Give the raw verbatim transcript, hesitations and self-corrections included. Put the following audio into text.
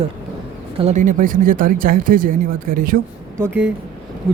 તલાટીની પરીક્ષાની જે તારીખ જાહેર થઈ છે એની વાત કરીશું તો કે.